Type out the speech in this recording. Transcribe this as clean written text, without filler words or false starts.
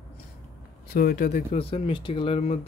So এটা দেখতে পাচ্ছেন মিষ্টি কালারের মধ্যে।